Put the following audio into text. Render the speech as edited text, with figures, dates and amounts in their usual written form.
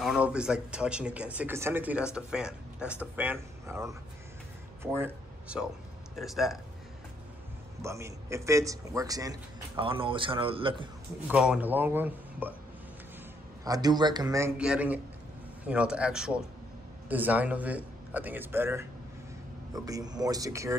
I don't know if it's like touching against it, because technically that's the fan. That's the fan. I don't know for it. So there's that. But I mean, it fits, it works in. I don't know it's gonna look go in the long run, but I do recommend getting, you know, the actual design of it. I think it's better. It'll be more secure.